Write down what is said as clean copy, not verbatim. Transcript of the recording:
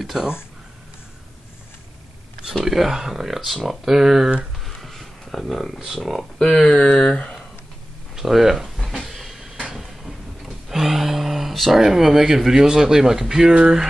Tell. So yeah, I got some up there, and then some up there. So yeah. Sorry I haven't been making videos lately. My computer.